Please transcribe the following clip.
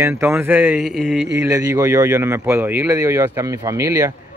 Entonces, y le digo yo, yo no me puedo ir, le digo yo hasta mi familia.